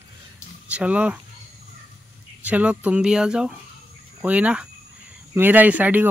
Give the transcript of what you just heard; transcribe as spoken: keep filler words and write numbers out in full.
चलो चलो तुम भी आ जाओ, कोई ना। मेरा इस आईडी को।